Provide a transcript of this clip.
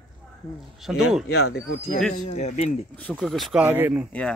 Santoor? Yeah, they put here. This? Yeah, bindi. سکا کے ایہنوں۔ Yeah.